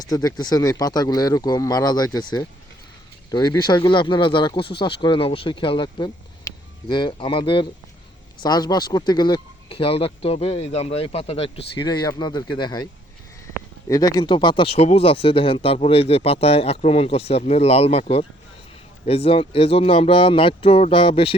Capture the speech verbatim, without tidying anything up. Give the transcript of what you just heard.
আস্তে দেখতেছেন এই পাতাগুলো এরকম মারা যাইতেছে। তো এই বিষয়গুলো আপনারা যারা কচু চাষ করেন অবশ্যই খেয়াল রাখবেন যে আমাদের চাষবাস করতে গেলে খেয়াল রাখতে হবে। এই যে আমরা এই পাতাটা একটু ছিঁড়েই আপনাদেরকে দেখাই, এটা কিন্তু পাতা সবুজ আছে দেখেন, তারপরে এই যে পাতায় আক্রমণ করছে আপনার লাল মাকড়। এই জন্য আমরা নাইট্রোটা বেশি।